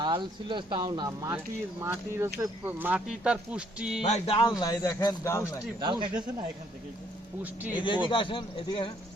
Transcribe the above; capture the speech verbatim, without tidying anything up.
ডাল ছিল তাও না, মাটির মাটির হচ্ছে মাটি তার পুষ্টি। ভাই ডাল নাই, দেখেন ডাল নাই। পুষ্টি ডাল কেটেছে না এখান থেকে। পুষ্টি। এদিকে আসেন, এদিকে আসেন।